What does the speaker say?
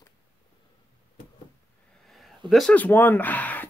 This is one.